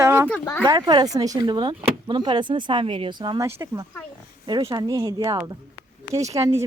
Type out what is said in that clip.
Tamam. Ver parasını şimdi bunun. Bunun parasını sen veriyorsun. Anlaştık mı? Hayır. Meroş anneye hediye aldım. Keşke anneciğim.